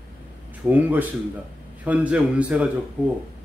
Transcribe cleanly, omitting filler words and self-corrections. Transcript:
좋은 것입니다. 현재 운세가 좋고.